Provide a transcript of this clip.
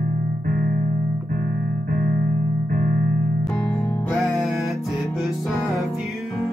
Platypus are few.